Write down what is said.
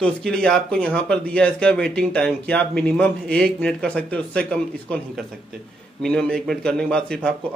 तो उसके लिए आपको यहाँ पर दिया है इसका वेटिंग टाइम कि आप मिनिमम 1 मिनट कर सकते हो, उससे कम इसको नहीं कर सकते। मिनिमम 1 मिनट करने के बाद सिर्फ आपको।